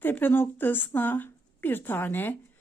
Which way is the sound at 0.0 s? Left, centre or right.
Left.